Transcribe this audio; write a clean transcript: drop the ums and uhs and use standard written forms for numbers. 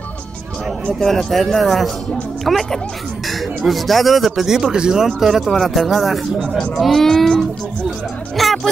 No te van a traer nada. ¿Cómo que? Pues ya debes de pedir porque si no, no te van a traer nada. Nah, pues.